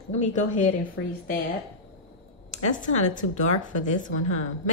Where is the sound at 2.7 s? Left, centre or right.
Left.